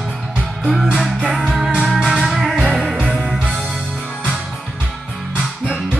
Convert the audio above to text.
Cruda care.